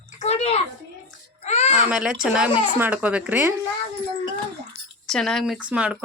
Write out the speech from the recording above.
ಆಮೇಲೆ ಚೆನ್ನಾಗಿ ಮಿಕ್ಸ್ ಮಾಡ್ಕೋಬೇಕ್ರಿ. ಚೆನ್ನಾಗಿ ಮಿಕ್ಸ್.